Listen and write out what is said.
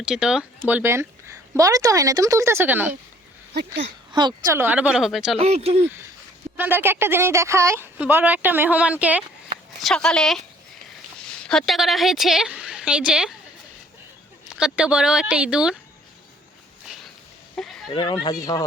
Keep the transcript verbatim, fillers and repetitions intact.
পরিচিত বলবেন। বড় তো হয় না, তুমি তুলতেছো কেন? হোক, চলো আরো বড় হবে, চলো। আপনাদেরকে একটা জিনিস দেখাই, বড় একটা মেহমানকে সকালে হত্যা করা হয়েছে। এই যে কত বড় একটা ইঁদুর। এটা ভাজি খাওয়া।